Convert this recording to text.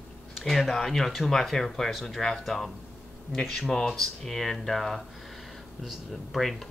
And, you know, two of my favorite players in the draft, Nick Schmaltz and Brayden.